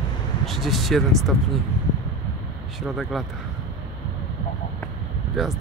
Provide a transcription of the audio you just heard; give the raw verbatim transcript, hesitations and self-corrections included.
trzydzieści jeden stopni. Środek lata. Gwiazda.